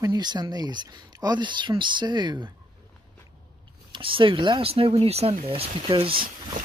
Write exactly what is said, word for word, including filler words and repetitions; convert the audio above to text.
When you sent these. Oh, this is from Sue. Sue, let us know when you sent this, because